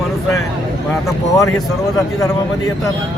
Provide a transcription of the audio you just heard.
माणूस आहे. पण आता पवार हे सर्व जाती धर्मामध्ये येतात.